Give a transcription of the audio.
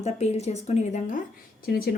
అంతా పీల్ చేసుకుని ఈ విధంగా చిన్న చిన్న.